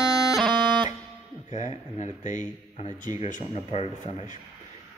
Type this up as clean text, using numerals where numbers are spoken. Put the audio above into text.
Okay, and then a B and a G grace note and a barrel to finish.